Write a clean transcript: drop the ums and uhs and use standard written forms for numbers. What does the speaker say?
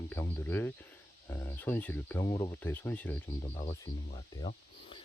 병들을 손실을, 병으로부터의 손실을 좀 더 막을 수 있는 것 같아요.